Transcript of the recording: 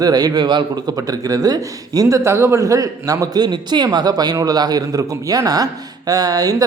ரயில்வேவால் கொடுக்கப்பட்டிருக்கிறது. இந்த தகவல்கள் நமக்கு நிச்சயமாக பயனுள்ளதாக இருந்திருக்கும். ஏன்னா இந்த